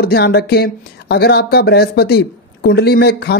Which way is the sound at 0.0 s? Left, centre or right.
Left.